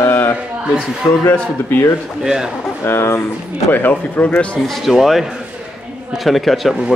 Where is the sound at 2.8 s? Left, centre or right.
Left.